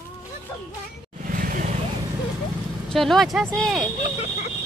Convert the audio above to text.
चलो अच्छा से।